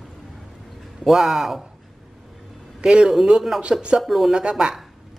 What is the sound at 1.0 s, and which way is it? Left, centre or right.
Speech, centre.